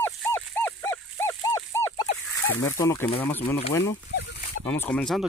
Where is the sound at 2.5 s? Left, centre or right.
Centre.